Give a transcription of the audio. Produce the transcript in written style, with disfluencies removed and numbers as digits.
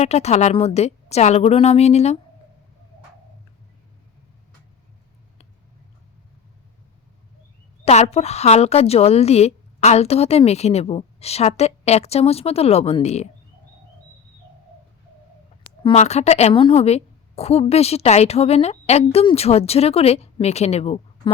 একটা থালার মধ্যে চাল গুঁড়ো নামিয়ে নিলাম। তারপর হালকা জল দিয়ে আলতো হাতে মেখে নেব, সাথে 1 চামচ মতো লবণ দিয়ে। মাখাটা এমন হবে, খুব বেশি টাইট হবে না, একদম ঝরঝরে করে মেখে নেব।